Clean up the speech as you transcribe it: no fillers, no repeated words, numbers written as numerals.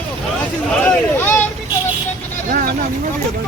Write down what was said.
కార్మిక వ్యతిరేక నరేంద్ర మోదీ ప్రభుత్వం.